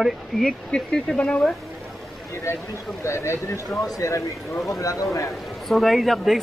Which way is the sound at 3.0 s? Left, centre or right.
Left.